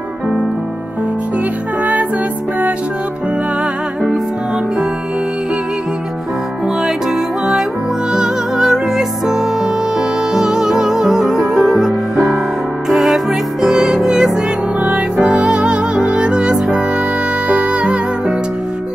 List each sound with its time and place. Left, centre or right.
8.1 s music: centre
14.8 s music: centre